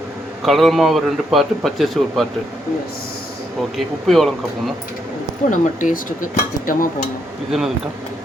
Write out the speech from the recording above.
கடலை மாவு 2 பார்ட்டு, பச்சரிசி ஒரு part. S. Okay. உப்பு எவ்வளோங்கக்கா போடணும்? உப்பு நம்ம டேஸ்ட்டுக்கு திட்டமாக போடணும். இது என்னதுக்கா?